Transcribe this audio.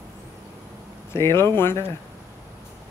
Say hello, Wanda.